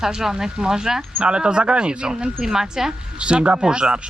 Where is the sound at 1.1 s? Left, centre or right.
Right.